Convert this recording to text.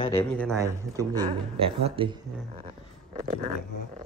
Điểm như thế này, nói chung thì đẹp hết đi. Nói chung đẹp hết.